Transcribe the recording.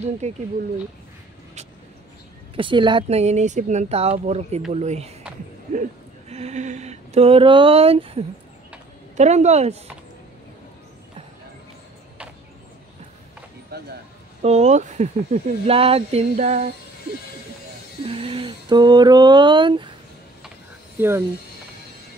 Doon kay Quiboloy. Kasi lahat ng inisip ng tao puro Quiboloy. Turon. Turon, boss. Oo. Vlog, tinda. Turon. Yun.